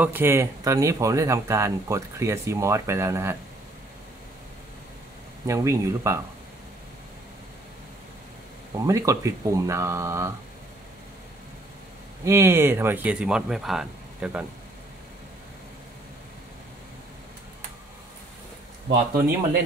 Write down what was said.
โอเค ตอนนี้ผมได้ทำการกดเคลียร์ CMOS ไปแล้วนะฮะ ยังวิ่งอยู่หรือเปล่า ผมไม่ได้กดผิดปุ่มนะ เอ๊ะทำไมเคลียร์ CMOS ไม่ผ่าน เดี๋ยวก่อน บอร์ดตัวนี้มันเล่น